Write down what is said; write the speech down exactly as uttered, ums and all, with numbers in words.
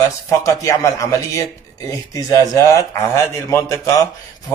بس فقط يعمل عملية اهتزازات على هذه المنطقة.